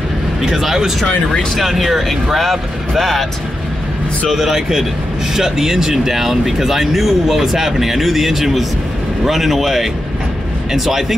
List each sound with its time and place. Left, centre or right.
0.4 s speech: centre
4.3 s speech: centre